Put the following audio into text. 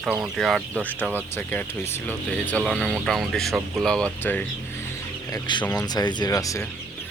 মোটামুটি 8-10টা বাচ্চা ক্যাট হয়েছিল। তো এই চালানে মোটামুটি সবগুলা বাচ্চাই এক সমান সাইজের আছে।